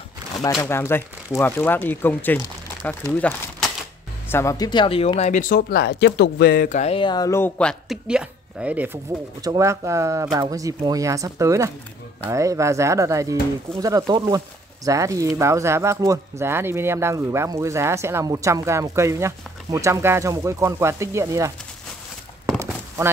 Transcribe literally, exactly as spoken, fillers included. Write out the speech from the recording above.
ba trăm k một dây, phù hợp cho bác đi công trình các thứ rồi. Sản phẩm tiếp theo thì hôm nay bên shop lại tiếp tục về cái lô quạt tích điện đấy, để phục vụ cho các bác vào cái dịp mùa hè sắp tới này. Đấy, và giá đợt này thì cũng rất là tốt luôn. Giá thì báo giá bác luôn. Giá thì bên em đang gửi bác một cái giá sẽ là một trăm k một cây nhá. một trăm k cho một cái con quạt tích điện đi này. Con này.